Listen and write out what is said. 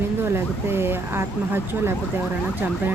లేకపోతే ఆత్మహత్యో లేకపోతే ఎవరైనా చంపిన.